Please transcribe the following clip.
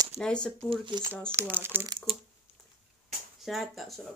Näissä purkissa on suolakurkku. Se näyttää suolakurkku.